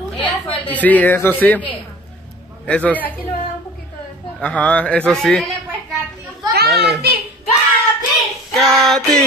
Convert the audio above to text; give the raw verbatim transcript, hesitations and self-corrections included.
Sí, eso sí. Eso. Aquí le voy a dar un poquito de fuego. Ajá, eso sí. Dale, pues, Katy. Katy, Katy, Katy.